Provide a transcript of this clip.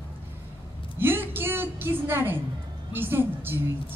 琉球絆連2011。